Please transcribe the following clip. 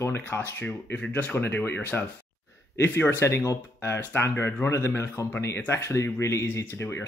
Going to cost you if you're just going to do it yourself. If you're setting up a standard run-of-the-mill company, it's actually really easy to do it yourself.